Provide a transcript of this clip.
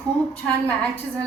खूप छान मॅच झालं.